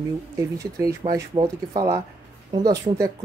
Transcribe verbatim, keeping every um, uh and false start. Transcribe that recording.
mil e vinte e três, mas volto aqui falar, quando o assunto é